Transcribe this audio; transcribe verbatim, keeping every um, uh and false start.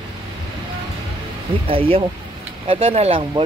Uy, ayaw. Ito na lang, ball.